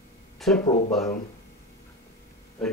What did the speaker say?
Temporal bone.